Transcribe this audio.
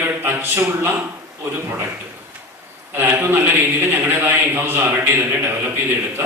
ടച്ചുള്ള ഒരു പ്രൊഡക്റ്റ്, അത് ഏറ്റവും നല്ല രീതിയിൽ ഞങ്ങളുടേതായ ഇൻഹൗസ് R&D തന്നെ ഡെവലപ്പ് ചെയ്തെടുത്ത.